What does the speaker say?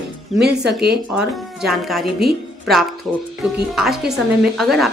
मिल सके और जानकारी भी प्राप्त हो। क्योंकि आज के समय में अगर आप